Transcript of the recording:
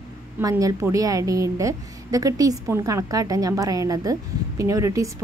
മഞ്ഞൾപ്പൊടി ആഡ് ചെയ്യുന്നുണ്ട്. ഇതൊക്കെ ടീസ്പൂൺ കണക്കായിട്ടാണ് ഞാൻ പറയണത്. പിന്നെ ഒരു ടീസ്പൂൺ.